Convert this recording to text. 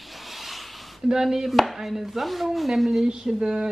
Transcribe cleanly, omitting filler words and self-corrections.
Daneben eine Sammlung, nämlich The